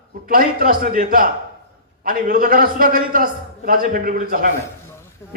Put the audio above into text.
कुठलाही त्रास न देता आणि विरोधकांना सुद्धा कधी त्रास राजे फॅमिलीकडे झाला नाही.